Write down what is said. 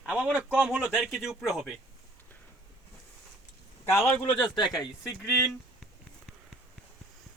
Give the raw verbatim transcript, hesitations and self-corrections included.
আমার মনে হয় কম হলো দেড় কেজি উপরে হবে। কালারগুলো জাস্ট দেখাই, সি গ্রিন।